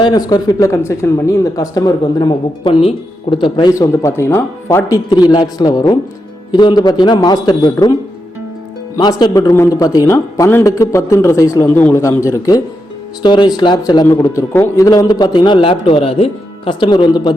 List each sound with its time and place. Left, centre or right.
0.0 s speech: centre
9.0 s speech: centre